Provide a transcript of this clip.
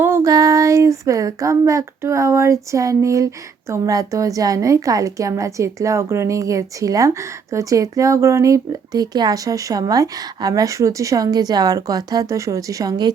Guys, welcome back to our channel. তোমরা তো জানোই কালকে আমরা চেতলা অগ্রণী গেছিলাম। তো চেতলা অগ্রণী থেকে আসার সময় আমরা সুরুচির সঙ্গে যাওয়ার কথা, তো সুরুচির সঙ্গেই।